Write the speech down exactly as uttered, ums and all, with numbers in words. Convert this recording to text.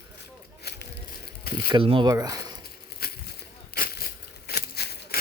ही कलमं बघा.